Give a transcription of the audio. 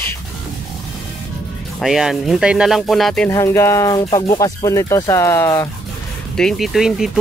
Ayan, hintayin na lang po natin hanggang pagbukas po nito sa 2022.